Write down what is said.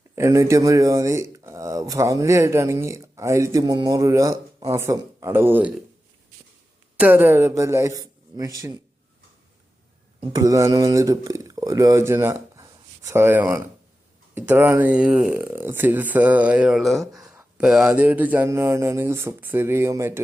850 രൂപ മതി. ഫാമിലി ആയിട്ടാണെങ്കിൽ 1300 രൂപ മാസം അടവ് വരും. ലൈഫ് മിഷൻ പ്രധാനമന്ത്രി യോജന സഹായമാണ്. ഇത്രയാണ് ഈ ചികിത്സ സഹായമുള്ളത്. അപ്പോൾ ആദ്യമായിട്ട് ചാനൽ കാണുകയാണെങ്കിൽ സബ്സ്ക്രൈബ് ചെയ്യുക. മറ്റു.